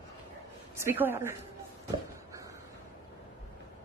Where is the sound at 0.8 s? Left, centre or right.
Centre.